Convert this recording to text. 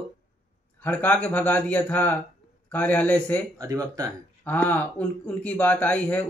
हड़का के भगा दिया था कार्यालय से, अधिवक्ता हैं। हाँ, उनकी बात आई है।